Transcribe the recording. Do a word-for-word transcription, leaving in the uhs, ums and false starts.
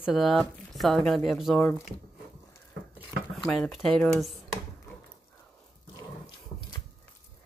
It up. It's all gonna be absorbed by the potatoes.